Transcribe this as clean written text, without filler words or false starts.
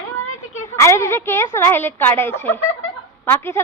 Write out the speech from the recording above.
अरे, तुझे केस राहिलेत काढायचे, बाकी.